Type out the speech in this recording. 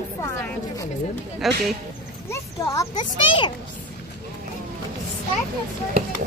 Farm. Okay. Let's go up the stairs. Start the.